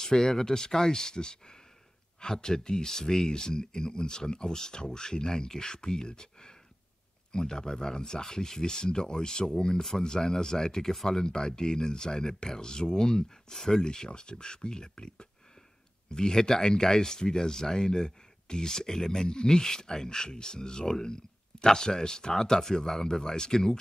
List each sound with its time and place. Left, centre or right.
0.0 s speech: centre
11.2 s speech: left
13.8 s speech: left
22.3 s speech: centre